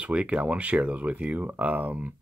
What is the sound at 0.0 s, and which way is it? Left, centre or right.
Speech, right.